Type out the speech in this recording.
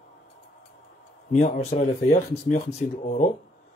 110,000 ريال، 550 الاورو.